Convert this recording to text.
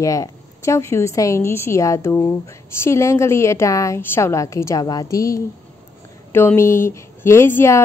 က် ကျောက်ဖြူစံအိမ်ကြီးရှိရာသို့ ရှေ့လမ်းကလေးအတိုင်း လျှောက်လာခဲ့ကြပါသည်။ တော်မီ ရဲစရာ။